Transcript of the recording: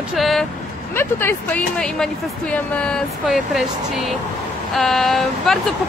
Znaczy, my tutaj stoimy i manifestujemy swoje treści w bardzo